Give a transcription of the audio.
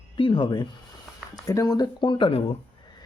3 হবে। এটার মধ্যে কোনটা নেব?